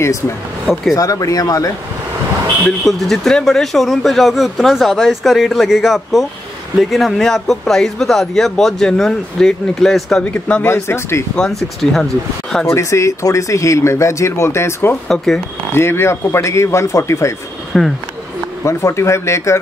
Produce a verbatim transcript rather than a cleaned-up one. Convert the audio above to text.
इसमें। ओके, सारा बढ़िया माल है। बिल्कुल, जितने बड़े शोरूम पे जाओगे उतना ज़्यादा इसका रेट लगेगा आपको, लेकिन हमने आपको प्राइस बता दिया है, बहुत जेन्युइन रेट निकला है इसका भी। कितना भी है इसका? One sixty. One sixty. हाँ जी, हाँ जी। थोड़ी सी थोड़ी सी हील में, वेज हील बोलते हैं इसको। ओके। ये भी आपको पड़ेगी one forty five. हम्म। One forty five लेकर।